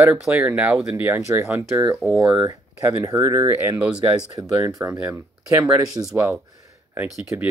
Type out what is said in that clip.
Better player now than DeAndre Hunter or Kevin Huerter, and those guys could learn from him. Cam Reddish as well. I think he could be a